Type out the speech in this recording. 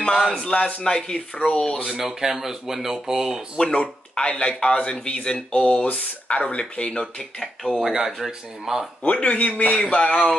Mans last night he froze. Was it no cameras, wasn't no poles. With no, I like R's and V's and O's. I don't really play no tic-tac-toe. My guy Drake seen mine. What do he mean by I don't